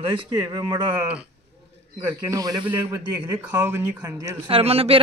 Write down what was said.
इसके वे मड़ा घर के नो बोले, बोले एक बार देख ले, खाओगे नहीं खांदी है तो। अरे मन्ने बेरा।